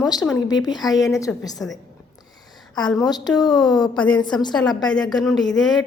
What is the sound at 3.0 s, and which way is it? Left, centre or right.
A woman's voice, centre.